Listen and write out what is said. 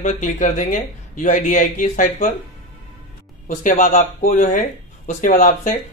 पर क्लिक कर देंगे UIDAI की साइट पर। उसके बाद आपको जो है, उसके बाद आपसे।